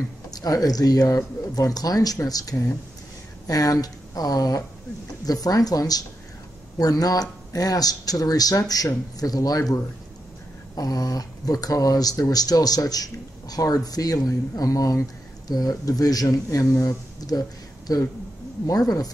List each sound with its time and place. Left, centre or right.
0.3 s a woman's voice: left
10.8 s speech: left